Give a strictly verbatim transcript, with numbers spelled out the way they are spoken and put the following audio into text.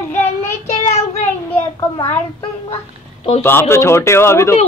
नहीं चलाऊंगा, इंडिया को मार दूंगा। तो, तो आप तो छोटे हो अभी तो।